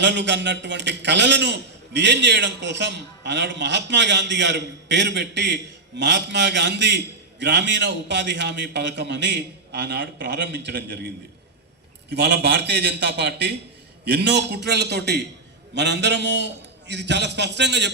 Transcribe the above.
కలలు కన్నటువంటి కలలను నిజం చేయడం కోసం ఆనాడు మహాత్మా గాంధీ గారు పేరు పెట్టి మహాత్మా గాంధీ గ్రామీణ ఉపాధి హామీ పథకం అని ఆనాడు ప్రారంభించడం జరిగింది. ఇవాళ భారతీయ జనతా పార్టీ ఎన్నో కుట్రలతోటి మనందరము ఇది చాలా స్పష్టంగా.